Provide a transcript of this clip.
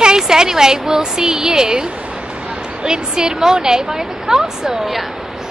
Okay, so anyway, we'll see you in Sirmione by the castle. Yeah.